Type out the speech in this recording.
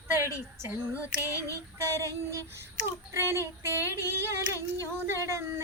തടിച്ചങ്ങു തേങ്ങിക്കരഞ്ഞ് പുത്രനെ തേടിയലഞ്ഞു നടന്ന്.